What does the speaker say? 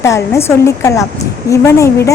சொல்லிக்கலாம். இவனை விட.